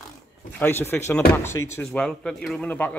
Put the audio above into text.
Isofix on the back seats as well. Plenty of room in the back.